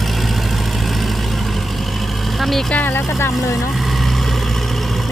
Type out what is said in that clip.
ถ้ามีกล้าแล้วก็ดำเลยเนาะ